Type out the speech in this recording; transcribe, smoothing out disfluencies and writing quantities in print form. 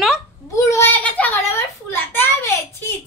বুড়ো হয়ে গেছে, এখন আবার ফুলাতে হবে, ছি।